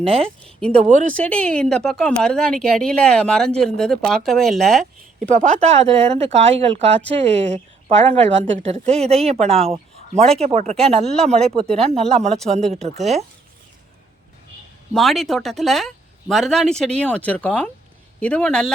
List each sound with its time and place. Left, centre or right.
0.0 s a woman's voice: right
1.0 s speech: centre
5.3 s a woman's voice: right
11.0 s speech: centre
11.3 s a woman's voice: right
14.9 s speech: centre